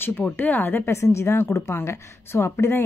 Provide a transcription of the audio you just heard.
போட்டு அதை பிசைஞ்சு தான் கொடுப்பாங்க. ஸோ அப்படி தான்.